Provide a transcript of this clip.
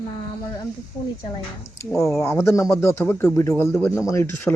না, আমি তো ফোনই চালাই না। ও, আমাদের নাম্বার দেওয়া থাকবে, কেউ ভিডিও কল দেবেন না, মানে ইউটিউব।